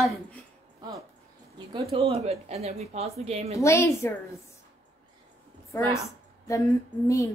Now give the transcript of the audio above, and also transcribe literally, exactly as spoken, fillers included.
Eleven. Oh, you go to eleven, and then we pause the game. And Blazers. First, wow. The meme.